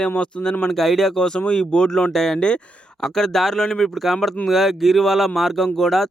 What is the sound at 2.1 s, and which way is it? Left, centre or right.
Speech, centre.